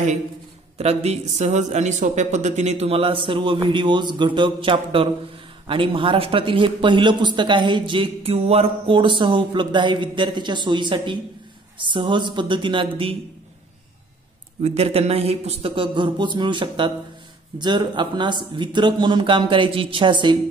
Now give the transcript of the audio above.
आहे. तर अगदी सहज आणि सोप्या पद्धतीने तुम्हाला सर्व व्हिडिओज, घटक, चॅप्टर आणि महाराष्ट्रातील हे पहिलं पुस्तक आहे जे QR कोडसह उपलब्ध आहे. विद्यार्थ्याच्या सोयीसाठी सहज पद्धतीने अगदी विद्यार्थ्यांना हे पुस्तकं घरपोच मिळू शकतात. जर आपणास वितरक म्हणून काम करायची इच्छा असेल.